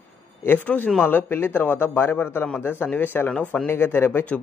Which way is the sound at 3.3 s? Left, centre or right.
Left.